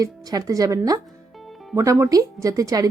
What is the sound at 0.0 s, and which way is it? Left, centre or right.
A woman's voice, right.